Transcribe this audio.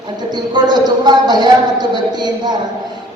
ಅಂತ ತಿಳ್ಕೊಂಡು ತುಂಬ ಭಯ ಮತ್ತು ಭಕ್ತಿಯಿಂದ.